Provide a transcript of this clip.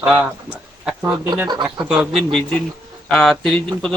100 দিনের 110 দিন, 20 দিন, 30 দিন পর্যন্ত।